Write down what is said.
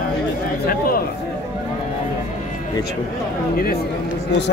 Nechi pul?